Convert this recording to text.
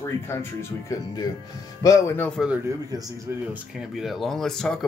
Three countries we couldn't do. But with no further ado, because these videos can't be that long, let's talk